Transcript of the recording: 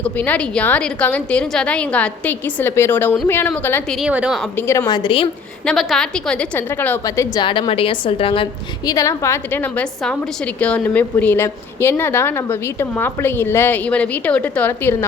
பின்னாடி யார் இருக்காங்கன்னு தெரிஞ்சாதான் எங்கள் அத்தைக்கு சில பேரோட உண்மையான முகம்லாம் தெரிய வரும் அப்படிங்கிற மாதிரி நம்ம கார்த்திக் வந்து சந்திரகலாவை பார்த்து ஜாடமடையாக சொல்கிறாங்க. இதெல்லாம் பார்த்துட்டு நம்ம சாமுண்டீஸ்வரிக்கு ஒன்றுமே புரியல. என்னதான் நம்ம வீட்டு மாப்பிள்ளை இல்லை, இவனை வீட்டை விட்டு துரத்தி இருந்தா.